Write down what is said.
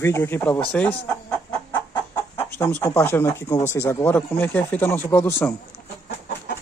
Vídeo aqui para vocês. Estamos compartilhando aqui com vocês agora como é que é feita a nossa produção.